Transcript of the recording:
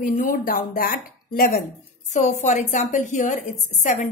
We note down that 11. So for example, here it's 7.